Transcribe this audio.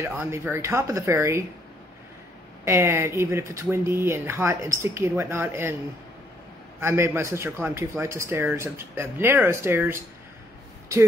On the very top of the ferry, and even if it's windy and hot and sticky and whatnot, and I made my sister climb 2 flights of stairs, of narrow stairs, to